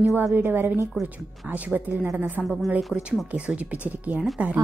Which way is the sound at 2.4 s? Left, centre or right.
Centre.